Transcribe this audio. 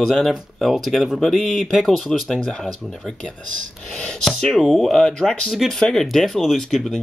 And all together, everybody, pickles for those things that Hasbro never give us. So, Drax is a good figure. Definitely looks good with the